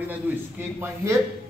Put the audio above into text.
I'm gonna do is kick my hip.